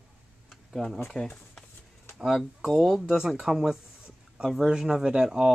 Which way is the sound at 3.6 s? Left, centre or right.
Centre.